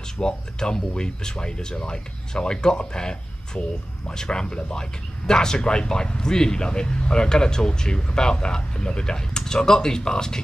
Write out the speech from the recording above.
What the Tumbleweed Persuaders are like. So I got a pair for my Scrambler bike. That's a great bike, really love it, and I'm going to talk to you about that another day. So I got these bars.